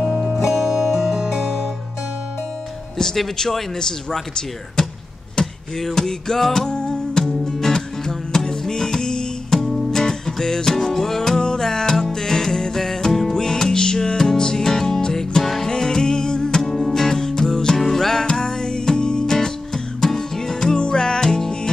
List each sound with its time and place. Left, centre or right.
0.5 s music: centre
3.0 s speech: centre
5.3 s a sound: centre
6.7 s music: left
16.6 s music: centre